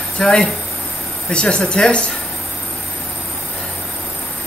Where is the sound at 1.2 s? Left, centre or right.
Centre.